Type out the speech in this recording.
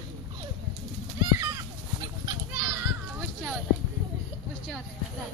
Ось ще одне. Ось ще одне.